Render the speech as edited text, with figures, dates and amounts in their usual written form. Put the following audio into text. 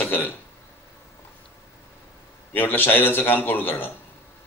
करेल. मी म्हटलं, शाहिरांचं काम कोण करणार?